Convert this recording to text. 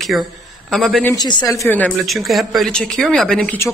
Ama benim için selfie önemli. Çünkü hep böyle çekiyorum ya, benimki çok.